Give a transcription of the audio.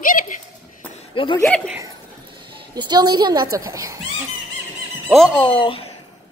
Get it. Go, go get it. You still need him? That's okay. Uh-oh.